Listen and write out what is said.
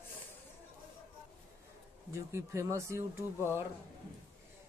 जो कि famous YouTuber.